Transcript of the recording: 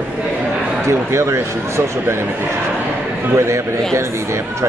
Deal with the other issues, the social dynamic issues, where they have an identity, they have to try.